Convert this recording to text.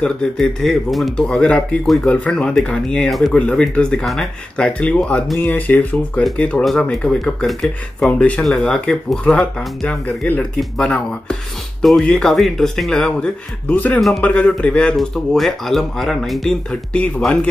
कर देते थे वुमन। तो अगर आपकी कोई गर्लफ्रेंड वहाँ दिखानी है या फिर कोई लव इंटरेस्ट दिखाना है तो एक्चुअली वो आदमी है, शेव शूव करके, थोड़ा सा makeup wake up करके, फाउंडेशन लगा के, पूरा तामझाम करके लड़की बना हुआ। तो ये काफ़ी इंटरेस्टिंग लगा मुझे। दूसरे नंबर का जो ट्रिविया है दोस्तों वो है आलम आरा 1931 के।